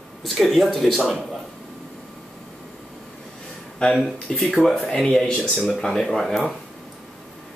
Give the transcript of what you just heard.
It's good. You have to do something like that. If you could work for any agency on the planet right now,